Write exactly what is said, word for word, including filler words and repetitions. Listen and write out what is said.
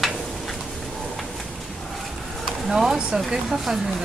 Nossa, o que ele tá fazendo?